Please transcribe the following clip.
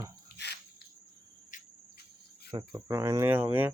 Ini.